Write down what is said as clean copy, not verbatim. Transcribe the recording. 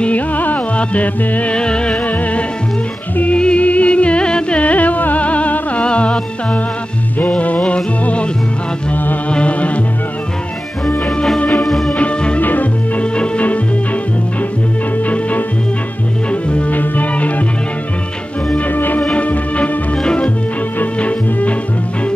見合わせてひげで笑った碁の中。